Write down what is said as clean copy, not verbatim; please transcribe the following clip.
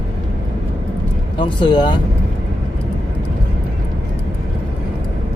น้องเสือ